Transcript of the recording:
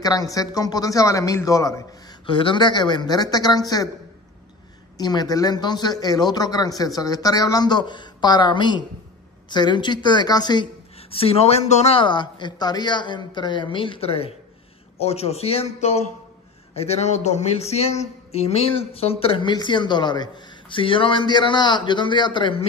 Crankset con potencia vale $1000. Entonces yo tendría que vender este crankset y meterle entonces el otro crankset. O sea, que yo estaría hablando, para mí, sería un chiste de casi, si no vendo nada, estaría entre 1300, 800, ahí tenemos 2100 y 1000, son $3100. Si yo no vendiera nada, yo tendría